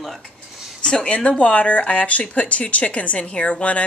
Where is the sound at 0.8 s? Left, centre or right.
Left.